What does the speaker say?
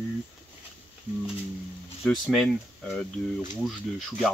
2 semaines de rouge de Sugar.